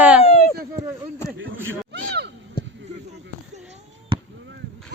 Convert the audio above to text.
50 sefer ön direkt.